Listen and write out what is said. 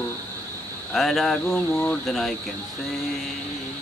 I love you more than I can say.